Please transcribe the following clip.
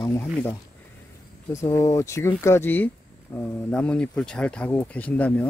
양호합니다. 그래서 지금까지 나뭇잎을 잘 달고 계신다면.